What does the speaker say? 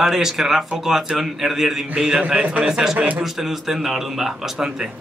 Are eskerra foko bat zeon erdi erdin beida eta ez zon ez asko ikusten uzten da, orduan ba, bastante.